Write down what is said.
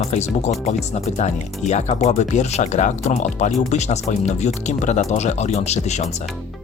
Na Facebooku odpowiedz na pytanie, jaka byłaby pierwsza gra, którą odpaliłbyś na swoim nowiutkim Predatorze Orion 3000?